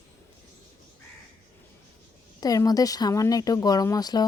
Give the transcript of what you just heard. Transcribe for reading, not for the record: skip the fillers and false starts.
তো এর মধ্যে সামান্য একটু গরম মশলাও।